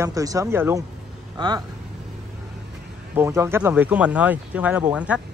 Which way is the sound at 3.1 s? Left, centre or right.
Centre.